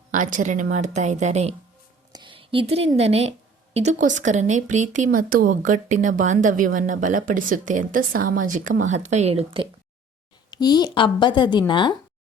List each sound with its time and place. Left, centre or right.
0.1 s a woman's voice: right
10.5 s speech: centre